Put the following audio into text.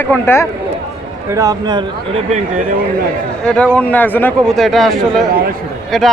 কোনটা? এটা আপনার, এটা ব্যাংকে, এটা অন্য একজন। এটা অন্য একজনের কবুতর। এটা আসলে এটা।